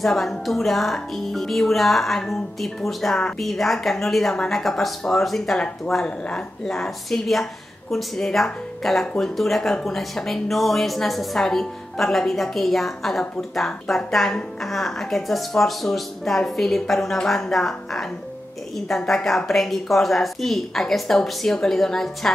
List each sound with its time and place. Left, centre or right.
0.0 s speech: centre
6.0 s speech: centre
6.6 s speech: centre